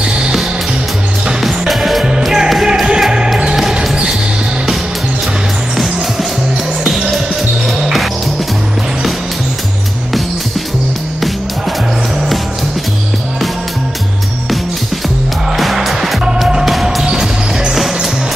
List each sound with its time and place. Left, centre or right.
0.0 s music: centre
1.7 s music: centre
2.0 s music: centre
3.7 s basketball bounce: centre
7.6 s music: centre
15.5 s music: centre
16.4 s music: centre